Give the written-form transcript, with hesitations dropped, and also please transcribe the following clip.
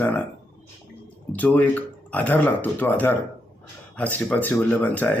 जो एक आधार लागतो तो आधार हा श्रीपाद श्रीवल्लभांचा आहे.